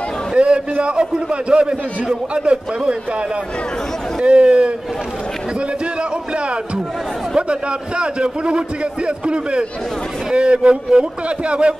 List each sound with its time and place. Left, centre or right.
0.4 s a man's voice: right
7.3 s a man's voice: right